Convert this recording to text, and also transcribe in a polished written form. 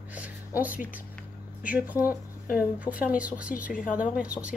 Ensuite, je prends, pour faire mes sourcils, parce que je vais faire d'abord mes sourcils.